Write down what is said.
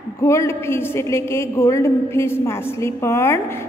Gold fish એટલે કે gold fish માછલી પણ.